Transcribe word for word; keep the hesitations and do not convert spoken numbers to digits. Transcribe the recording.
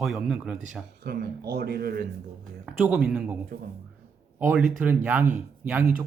거의 없는 그런 뜻이야. 그러면 a little은 뭐예요? 조금 있는 거고. 조금. A little은 양이 양이 조금.